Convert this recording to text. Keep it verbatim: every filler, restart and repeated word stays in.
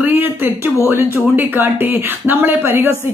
ചെറിയ തെറ്റുപോലും ചൂണ്ടിക്കാട്ടി നമ്മളെ പരിഹസിക്കും.